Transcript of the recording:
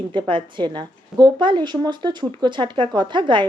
চিনতে পারছে না। গোপাল এ সমস্ত ছুটকো ছাটকা কথা গায়ে।